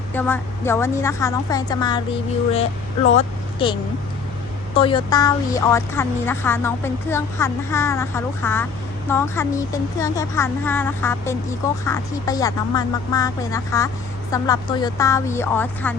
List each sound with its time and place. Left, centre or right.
0.1 s speech: centre
3.2 s speech: centre